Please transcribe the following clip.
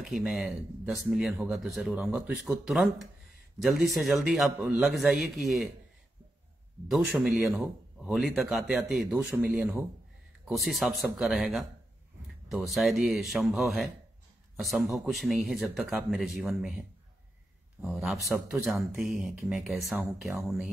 कि मैं 10 मिलियन होगा तो जरूर आऊंगा। तो इसको तुरंत जल्दी से जल्दी आप लग जाइए कि ये 200 मिलियन हो, होली तक आते आते 200 मिलियन हो। कोशिश आप सबका रहेगा तो शायद ये संभव है, असंभव कुछ नहीं है जब तक आप मेरे जीवन में हैं। और आप सब तो जानते ही हैं कि मैं कैसा हूँ, क्या हूँ, नहीं।